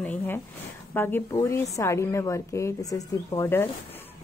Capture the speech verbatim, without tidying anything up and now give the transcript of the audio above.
नहीं है। बाकी पूरी साड़ी में वर्क है। This is the border.